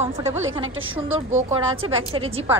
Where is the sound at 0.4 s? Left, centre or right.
Right.